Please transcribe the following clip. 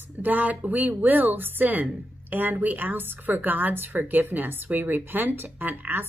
That we will sin, and we ask for God's forgiveness. We repent and ask